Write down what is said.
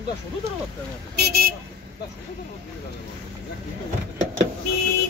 Da şurada da.